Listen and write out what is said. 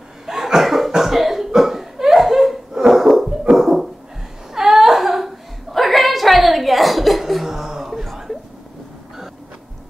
Oh, we're gonna try that again. Oh, God.